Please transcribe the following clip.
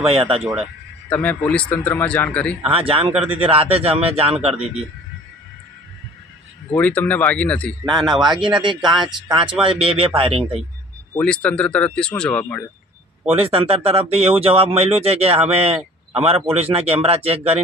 ભાઈ હતા જોડે. તમે પોલીસ તંત્રમાં જાણ કરી? હા, જાણ કરી દીધી. રાતે જ અમે જાણ કરી દીધી. ગોળી તમને વાગી નથી? ના ના, વાગી નથી. કાચમાં બે બે ફાયરિંગ થઈ. પોલીસ તંત્ર તરફથી શું જવાબ મળ્યો? પોલીસ તંત્ર તરફથી એવું જવાબ મળ્યું છે કે અમે અમારા પોલીસના કેમેરા ચેક કરીને.